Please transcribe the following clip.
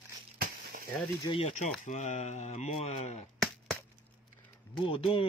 هذه جاية تشوف مو bourdon.